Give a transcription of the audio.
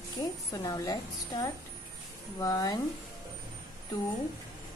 Okay, so now let's start. 1, 2.